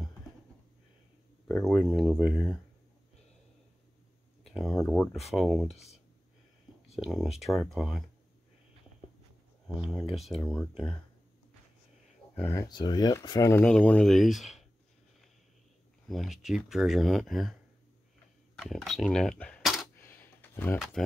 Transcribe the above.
Bear with me a little bit here. Kind of hard to work the phone with this sitting on this tripod. I guess that'll work there. Alright, so yep, found another one of these. Nice Jeep treasure hunt here. Yep, seen that. And I found